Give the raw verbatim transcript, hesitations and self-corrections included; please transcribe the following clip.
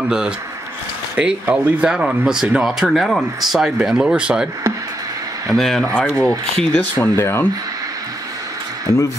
To eight. I'll leave that on. Let's see. No, I'll turn that on sideband, lower side. And then I will key this one down and move.